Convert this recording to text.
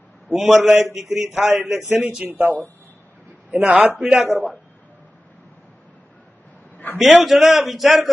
ઉંમરલાયક દીકરી થાય એટલે શેની ચિંતા હોય? એના હાથ પીળા કરવા. બે જણા વિચાર.